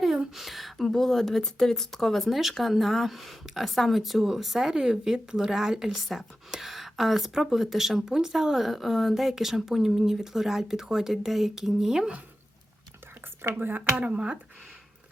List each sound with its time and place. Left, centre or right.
0.3 s speech: centre
13.6 s speech: right
14.0 s speech: right